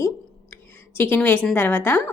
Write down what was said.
Chicken వేసిన తర్వాత.